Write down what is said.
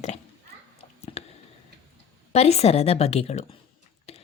ಪರಿಸರದ ಬಗೆಗಳು.